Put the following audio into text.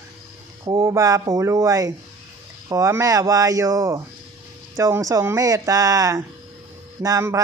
ครูบาปู่รวย ขอแม่วายโย จงทรงเมตตา นำพา